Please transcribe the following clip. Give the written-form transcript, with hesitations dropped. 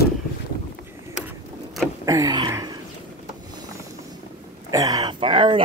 Fire it.